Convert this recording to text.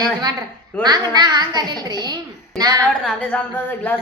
ಯಜಮಾನ್ರ, ಹಂಗ ನಾ ಹಂಗ ಅಲ್ಲಿಲ್ರಿ. ನೋಡ್ರಿ, ನಂದೇ ಸಣ್ಣದ ಗ್ಲಾಸ್.